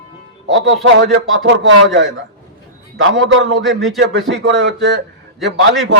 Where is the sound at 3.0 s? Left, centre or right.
Right.